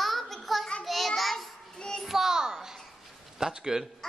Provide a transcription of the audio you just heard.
Because there's 4. That's good.